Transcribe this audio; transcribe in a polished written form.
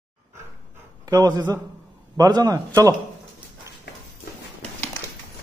क्या हुआ सीजा, बाहर जाना है? चलो।